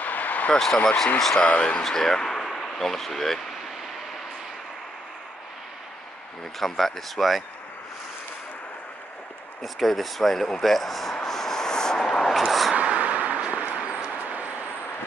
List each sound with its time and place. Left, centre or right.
0.0 s a sound: left
0.8 s speech: centre
1.5 s speech: left
1.8 s speech: centre
6.6 s speech: centre
9.6 s speech: centre
11.2 s vehicle: centre
12.3 s speech: centre
12.7 s vehicle: right